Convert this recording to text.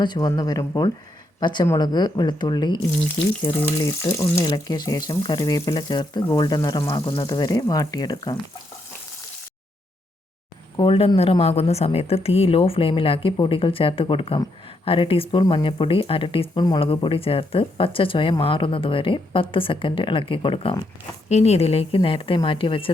ചുവന്ന് വരുമ്പോൾ പച്ചമുളക്, വെളുത്തുള്ളി, ഇഞ്ചി, ചെറിയുള്ളി ഇട്ട് ഒന്ന് ഇളക്കിയ ശേഷം കറിവേപ്പില ചേർത്ത് ഗോൾഡൻ നിറമാകുന്നത് വരെ വാട്ടിയെടുക്കാം. ഗോൾഡൻ നിറമാകുന്ന സമയത്ത് തീ ലോ ഫ്ലെയിമിലാക്കി പൊടികൾ ചേർത്ത് കൊടുക്കാം. അര ടീസ്പൂൺ മഞ്ഞൾപ്പൊടി, അര ടീസ്പൂൺ മുളക് പൊടി ചേർത്ത് പച്ച ചൊയ മാറുന്നത് വരെ 10 സെക്കൻഡ് ഇളക്കി കൊടുക്കാം. ഇനി ഇതിലേക്ക് നേരത്തെ മാറ്റി വെച്ച